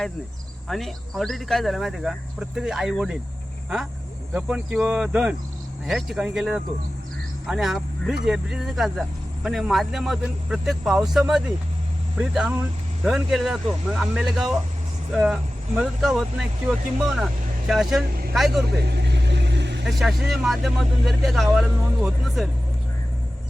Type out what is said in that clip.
माहीत नाही. आणि ऑलरेडी काय झालं माहिती आहे का, प्रत्येक आई वडील हां दफन किंवा दहन ह्याच ठिकाणी केला जातो. आणि हा ब्रिज आहे, ब्रिज खालचा, पण या माध्यमातून प्रत्येक पावसामध्ये प्रीत आणून दहन केला जातो. मग आंबेले गाव मदत का होत नाही किंवा किंबहुना शासन काय करतोय? या शासनाच्या माध्यमातून जरी त्या गावाला नोंद होत नसेल.